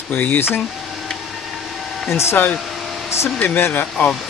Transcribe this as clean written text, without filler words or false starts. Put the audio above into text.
we're using. And so simply a matter of